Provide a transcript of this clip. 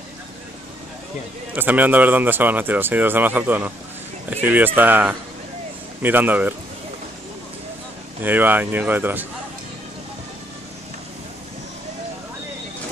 Están mirando a ver dónde se van a tirar, si desde más alto o no. Ahí Phoebe está mirando a ver. Y ahí va Íñigo detrás.